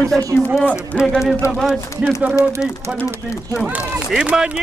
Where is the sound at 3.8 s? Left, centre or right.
Centre.